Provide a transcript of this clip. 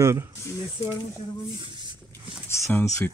Nesi varmış arabanın? Sunset.